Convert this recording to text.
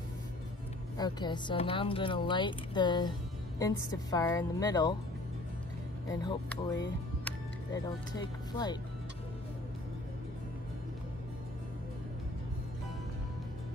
Okay, so now I'm gonna light the InstaFire in the middle, and hopefully it'll take flight.